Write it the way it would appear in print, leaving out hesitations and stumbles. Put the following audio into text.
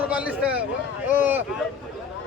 रुपयाला नुसतं. ओ.